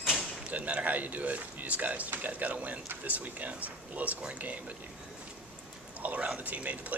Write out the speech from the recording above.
Doesn't matter how you do it, you guys got to win this weekend. It's a low-scoring game, but you all around the team made the play.